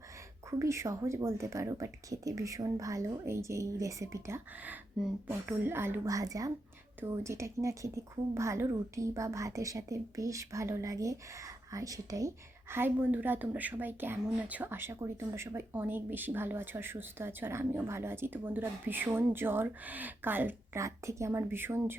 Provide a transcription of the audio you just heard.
খুবই সহজ বলতে পারো, বাট খেতে ভীষণ ভালো এই যে এই রেসিপিটা, পটল আলু ভাজা। তো যেটা কিনা খেতে খুব ভালো, রুটি বা ভাতের সাথে বেশ ভালো লাগে। আর সেটাই। হাই বন্ধুরা, তোমরা সবাই কেমন আছো? আশা করি তোমরা সবাই অনেক বেশি ভালো আছো আর সুস্থ আছো, আর আমিও ভালো আছি। তো বন্ধুরা, ভীষণ জ্বর, কাল রাত থেকে আমার ভীষণ।